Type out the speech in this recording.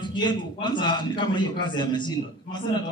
Rafiki yetu kwanza ni kama hiyo kazi ameshindwa. Maseneta.